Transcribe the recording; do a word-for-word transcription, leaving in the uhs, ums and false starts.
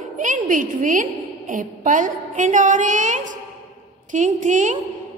In between apple and orange? Think, think.